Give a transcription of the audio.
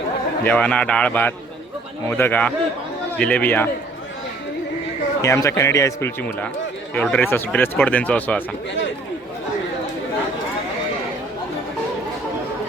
जेवणा डाळ भात, मोदका, जिलेबिया. ही आमच्या कॅनेडी हायस्कूलची मुला. ह्यो ड्रेस कोड त्यांचो असो असा.